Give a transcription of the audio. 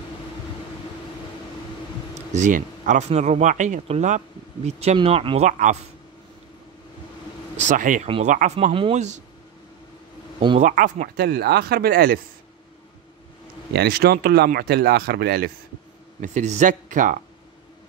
زين، عرفنا الرباعي يا طلاب بكم نوع؟ مضاعف صحيح ومضاعف مهموز ومضاعف معتل الآخر بالألف. يعني شلون طلاب معتل الآخر بالألف؟ مثل زكى.